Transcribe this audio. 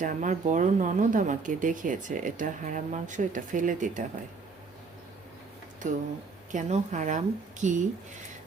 আমার বড় ননদ আমাকে দেখিয়েছে, এটা হারাম মাংস, এটা ফেলে দিতে হয়। তো কেন হারাম কি?